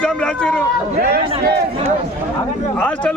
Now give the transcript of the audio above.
రాసిర్రు. Hostel.